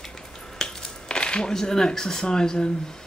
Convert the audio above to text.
What is it an exercise in?